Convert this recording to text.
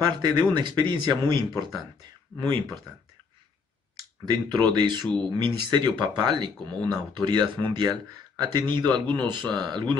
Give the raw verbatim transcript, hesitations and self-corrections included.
Parte de una experiencia muy importante, muy importante. Dentro de su ministerio papal y como una autoridad mundial, ha tenido algunos, uh, algunos